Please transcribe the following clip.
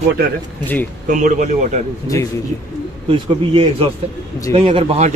Water है जी, commode वाले water है जी जी जी। तो इसको भी ये एग्जॉस्ट है जी। कहीं अगर बाहर।